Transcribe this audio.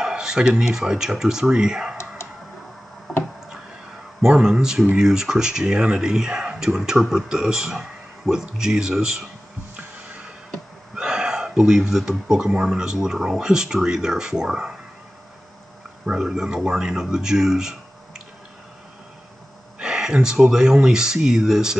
2 Nephi chapter 3. Mormons who use Christianity to interpret this with Jesus believe that the Book of Mormon is literal history, therefore, rather than the learning of the Jews. And so they only see this